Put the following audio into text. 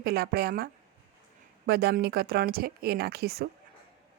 પહેલાં આપણે આમાં બદામની કતરણ છે એ નાખીશું.